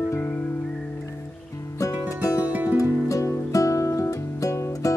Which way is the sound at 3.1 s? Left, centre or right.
Left.